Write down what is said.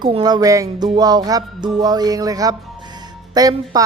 กุ้งระแวงดูเอาครับ ดูเอาเองเลยครับ เต็มปาก